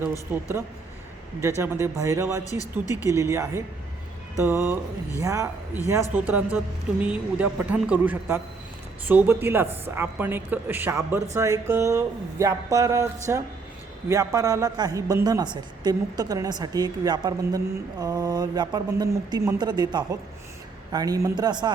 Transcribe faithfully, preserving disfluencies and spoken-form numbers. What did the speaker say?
स्तोत्र, ज्याच्यामध्ये भैरवाची स्तुती केलेली आहे. तर ह्या ह्या स्तोत्रांचं तुम्ही उद्या पठण करू शकतात. सोबतीलाच आपण एक शाबरचा एक व्यापाराच्या व्यापाराला काही बंधन असेल ते मुक्त करण्यासाठी एक व्यापार बंधन व्यापार बंधन मुक्ती मंत्र देत आहोत. आणि मंत्र असा.